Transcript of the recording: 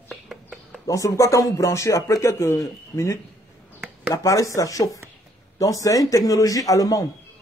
Donc c'est pourquoi quand vous branchez, après quelques minutes, l'appareil ça chauffe. Donc c'est une technologie allemande.